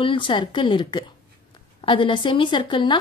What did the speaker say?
Full circle இருக்கு. அதில் semi சர்க்கிள்னா